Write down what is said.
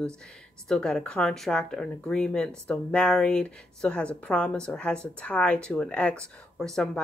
Still got a contract or an agreement, still married, still has a promise or has a tie to an ex or somebody.